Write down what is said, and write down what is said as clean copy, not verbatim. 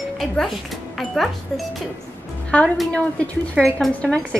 I brushed this tooth. How do we know if the Tooth Fairy comes to Mexico?